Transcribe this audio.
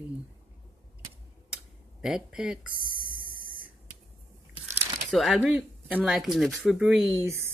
Backpacks. So I really am liking the Febreze.